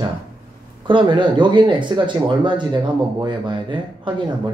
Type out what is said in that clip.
자, 그러면은 여기는 x가 지금 얼마인지 내가 한번 뭐 해봐야 돼? 확인 한번.